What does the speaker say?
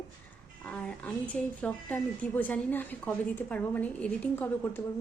আর আমি যে এই ভ্লগটা আমি দিব জানি না আমি কবে দিতে পারবো, মানে এডিটিং কবে করতে পারবো।